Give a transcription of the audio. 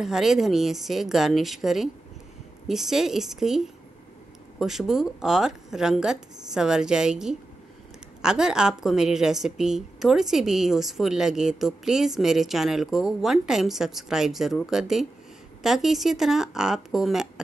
हरे धनिए से गार्निश करें, जिससे इसकी खुशबू और रंगत संवर जाएगी। अगर आपको मेरी रेसिपी थोड़ी सी भी यूज़फुल लगे तो प्लीज़ मेरे चैनल को one time subscribe ज़रूर कर दें, ताकि इसी तरह आपको मैं।